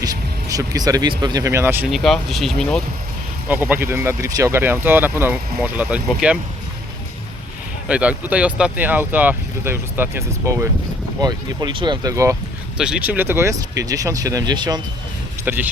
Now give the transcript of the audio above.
Jakiś szybki serwis, pewnie wymiana silnika, 10 minut. O, chłopaki tutaj na drifcie ogarniają to, na pewno może latać bokiem. No i tak, tutaj ostatnie auta i tutaj już ostatnie zespoły. Oj, nie policzyłem tego. Ktoś liczył, ile tego jest? 50, 70, 40.